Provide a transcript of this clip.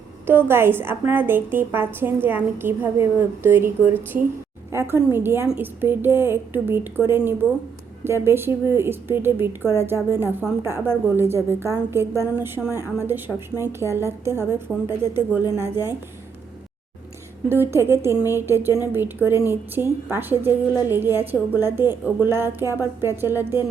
তো গাইস, আপনারা দেখতেই পাচ্ছেন যে আমি কিভাবে তৈরি করছি। এখন মিডিয়াম স্পিডে একটু বিট করে নিব। যা বেশি স্পিডে বিট করা যাবে না, ফোমটা আবার গলে যাবে। কারণ কেক বানানোর সময় আমাদের সবসময় খেয়াল রাখতে হবে ফোমটা যাতে গলে না যায়। 2 থেকে 3 মিনিটের জন্য বিট করে নিচ্ছি। পাশে যেগুলো লেগে আছে ওগুলাকে আবার প্যাচেলার দিয়ে।